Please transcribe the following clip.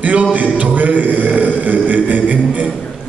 Io ho detto che